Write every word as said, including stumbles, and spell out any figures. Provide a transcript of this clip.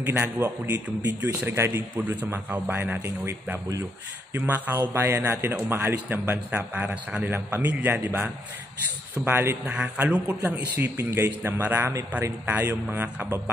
Ginagawa ko dito video is regarding po doon sa mga kababayan natin O F W. Yung mga kababayan natin na umaalis ng bansa para sa kanilang pamilya, di ba? Subalit nakakalungkot lang isipin guys na marami pa rin tayong mga kababayan.